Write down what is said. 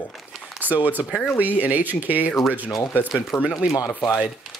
So it's apparently an H&K original that's been permanently modified.